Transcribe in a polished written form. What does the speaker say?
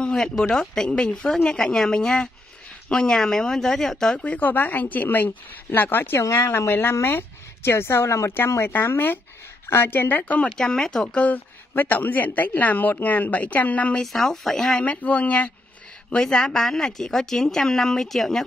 Huyện Bù Đốp, tỉnh Bình Phước nha cả nhà mình ha. Ngôi nhà mà em muốn giới thiệu tới quý cô bác anh chị mình là có chiều ngang là 15 m, chiều sâu là 118 m. Trên đất có 100 m thổ cư với tổng diện tích là 1.756,2 m² nha. Với giá bán là chỉ có 950 triệu nha.